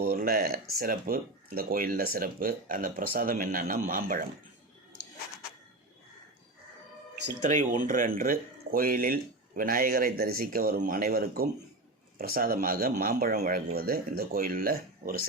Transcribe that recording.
ஊரில் சிறப்பு, இந்த கோயிலில் சிறப்பு. அந்த பிரசாதம் என்னன்னா மாம்பழம். சித்திரை 1 அன்று கோயிலில் விநாயகரை தரிசிக்க வரும் அனைவருக்கும் பிரசாதமாக மாம்பழம் வழங்குவது இந்த கோயிலில் ஒரு.